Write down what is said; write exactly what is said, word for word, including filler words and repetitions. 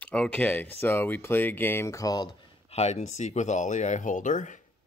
Okay, so we play a game called Hide and Seek with Ollie. I hold her.